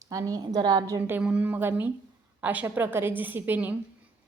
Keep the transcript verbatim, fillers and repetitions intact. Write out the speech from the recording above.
आणि जरा अर्जंट आहे म्हणून मग आम्ही अशा प्रकारे जे सी पीने.